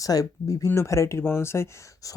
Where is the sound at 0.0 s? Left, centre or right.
Left.